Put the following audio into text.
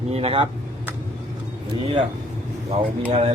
นี่นะครับ นี่เรามีอะไร